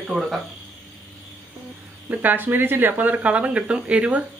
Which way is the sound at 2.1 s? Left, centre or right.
Right.